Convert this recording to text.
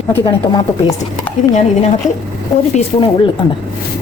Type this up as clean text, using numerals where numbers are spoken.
നോക്കിക്കാണെ tomato paste. ഇത് ഞാൻ ഇതിനകത്ത് 1 ടീസ്പൂണേ ഉള്ളു കണ്ട.